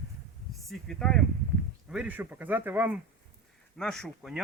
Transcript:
Всіх вітаю! Вирішив показати вам нашу коня.